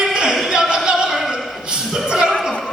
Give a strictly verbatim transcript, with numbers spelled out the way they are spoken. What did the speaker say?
ഇല്ല എന്നല്ല പറയുന്നത്. മനസ്സിലാവുണ്ടോ?